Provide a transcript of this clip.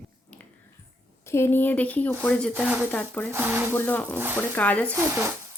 খেয়ে নিয়ে দেখি উপরে যেতে হবে। তারপরে মামনি বললো উপরে কাজ আছে, তো।